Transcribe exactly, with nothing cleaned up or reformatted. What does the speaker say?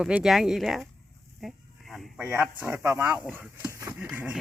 เป็นยังอีกแล้ว อันประหยัดซอยปลาเมา